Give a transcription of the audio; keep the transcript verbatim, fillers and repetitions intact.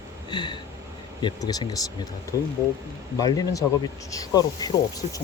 예쁘게 생겼습니다. 더 뭐 말리는 작업이 추가로 필요 없을 정도.